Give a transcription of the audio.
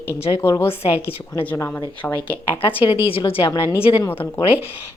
Enjoy করব। Sir কিছুক্ষণের জন্য আমাদের সবাইকে একা ছেড়ে দিয়েছিল যে আমরা নিজেদের মতন করে।